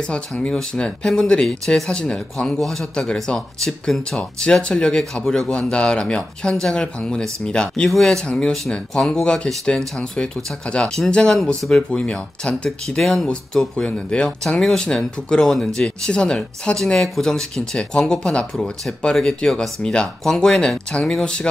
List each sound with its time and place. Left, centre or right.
0.0 s speech: centre